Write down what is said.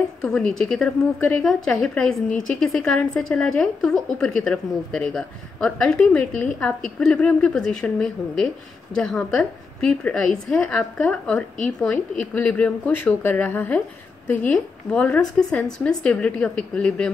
तो वो नीचे की तरफ मूव करेगा, चाहे प्राइस नीचे किसी कारण से चला जाए तो वो ऊपर की तरफ मूव करेगा। और अल्टीमेटली आप इक्विलिब्रियम की पोजीशन में होंगे जहां पर पी प्राइस है आपका और ई पॉइंट इक्विलिब्रियम को शो कर रहा है। तो ये वॉलरस के सेंस में stability of equilibrium.